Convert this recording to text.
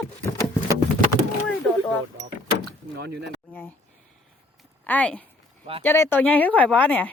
โอ้ยโดดออก โดดออกนอนอยู่นั่น ไงไอ้ จะได้ตัวใหญ่คือข่อยบ่เนี่ย